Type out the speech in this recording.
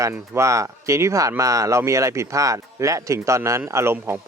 กันว่าเกมที่ผ่านมาเรามีอะไรผิดพลาด และถึงตอนนั้นอารมณ์ของ